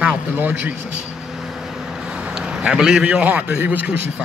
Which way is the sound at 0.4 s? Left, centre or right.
Right.